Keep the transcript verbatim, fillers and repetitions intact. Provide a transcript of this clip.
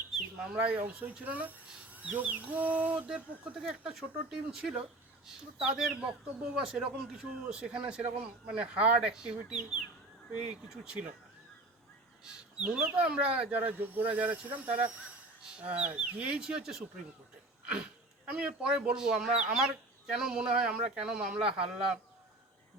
সেই মামলায় অংশই ছিল না। যোগ্যদের পক্ষ থেকে একটা ছোট টিম ছিল, কিন্তু তাদের বক্তব্য বা সেরকম কিছু সেখানে সেরকম মানে হার্ড অ্যাক্টিভিটি কিছু ছিল না। মূলত আমরা যারা যোগ্যরা যারা ছিলাম, তারা আহ, গিয়েইছি হচ্ছে সুপ্রিম কোর্টে। আমি এর পরে বলবো আমরা আমার কেন মনে হয় আমরা কেন মামলা হারলাম।